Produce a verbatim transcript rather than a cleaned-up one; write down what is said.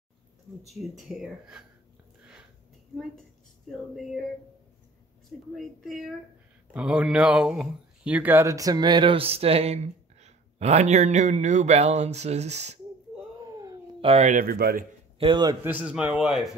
Don't you dare. Damn it, it's still there. It's like right there. Oh no, you got a tomato stain on your new New Balances. Whoa. All right, everybody. Hey, look, this is my wife.